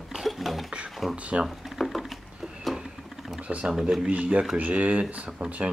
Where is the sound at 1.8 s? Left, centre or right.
Centre.